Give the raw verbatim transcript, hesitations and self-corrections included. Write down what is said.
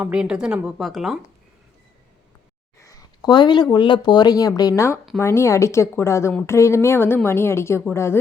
அப்படின்றத நம்ம பார்க்கலாம். கோவிலுக்கு உள்ளே போகிறீங்க அப்படின்னா மணி அடிக்கக்கூடாது. முற்றிலுமே வந்து மணி அடிக்கக்கூடாது.